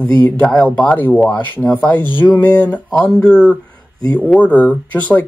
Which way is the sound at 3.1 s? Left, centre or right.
Centre.